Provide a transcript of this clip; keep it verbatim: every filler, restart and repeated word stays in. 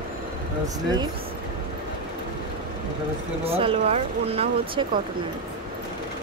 Sleeves, salwar, ওড়না হচ্ছে কটনের।